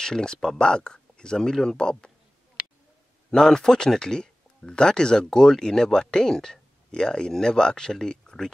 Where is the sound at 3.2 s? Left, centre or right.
Centre.